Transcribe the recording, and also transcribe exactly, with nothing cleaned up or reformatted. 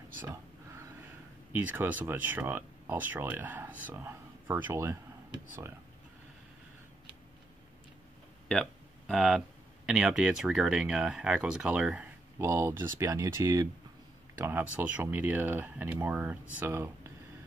So east coast of Australia. So virtually. So yeah. Yep. Uh, any updates regarding uh, Echoes of Color will just be on YouTube. Don't have social media anymore, so.